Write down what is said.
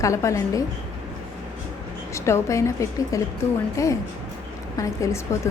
కలపాలండి. స్టవ్ పైన పెట్టి కలుపుతూ ఉంటే మనకు తెలిసిపోతుంది.